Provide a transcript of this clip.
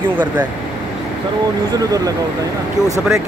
क्यों करता है? सर वो न्यूज़ल उधर लगा होता है ना। क्यों स्प्रे?